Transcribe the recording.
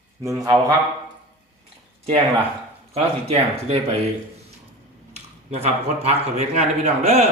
หนึ่งเขาครับ แจ้งล่ะก็สิแจ้งจะได้ไป นะครับคดพักกับเฮ็ดงานให้พี่น้องเด้อ